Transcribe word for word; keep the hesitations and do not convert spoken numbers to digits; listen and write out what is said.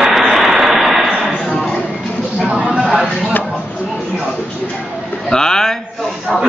来。